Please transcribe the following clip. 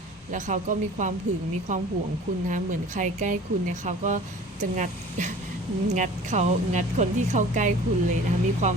แล้วเขาก็มีความหึงมีความหวงคุณนะคะเหมือนใครใกล้คุณเนี่ยเขาก็จะงัด งัดคนที่เข้าใกล้คุณเลยนะคะมีความ